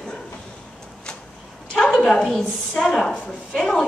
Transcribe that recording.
Talk about being set up for failure.